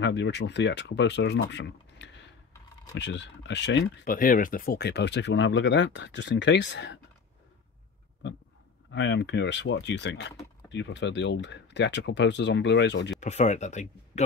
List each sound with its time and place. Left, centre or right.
0.0 s speech: left
8.9 s speech: left
13.2 s speech: left